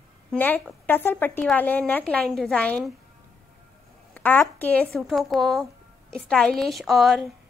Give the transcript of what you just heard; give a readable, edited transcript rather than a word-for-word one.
नेक tussle पट्टी वाले neck line design आपके सूटों को स्टाइलिश और।